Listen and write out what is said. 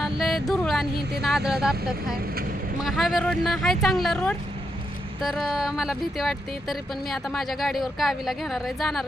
लय धुरुळ आणि ही ते आदळत आपटत आहे. मग हायवे रोडनं हाय चांगला रोड, तर मला भीती वाटते. तरी पण मी आता माझ्या गाडीवर कावीला घेणार आहे, जाणार.